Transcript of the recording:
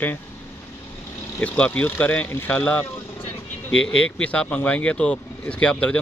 हैं, इसको आप यूज़ करें इंशाल्लाह। ये एक पीस आप मंगवाएंगे तो इसके आप दर्जन।